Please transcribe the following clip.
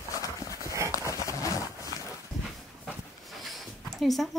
There's that.